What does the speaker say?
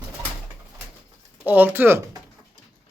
6.